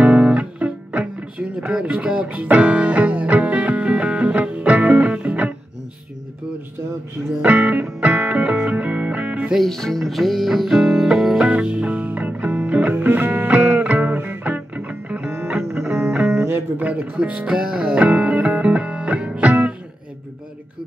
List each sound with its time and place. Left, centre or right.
0.0 s music: right
7.4 s music: right
9.5 s music: centre
11.3 s music: centre
16.3 s music: right
16.8 s music: right
17.5 s music: centre